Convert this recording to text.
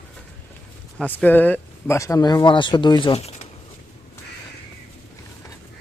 আজকে বাসা মেহমান আসবে দুইজন।